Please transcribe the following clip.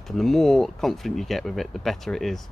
And the more confident you get with it, the better it is.